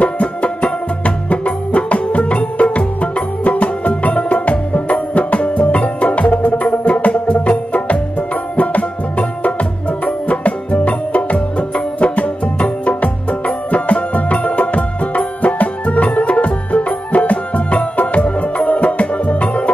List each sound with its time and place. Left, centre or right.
0.0 s music: left
6.3 s music: left
6.7 s music: left
10.2 s music: left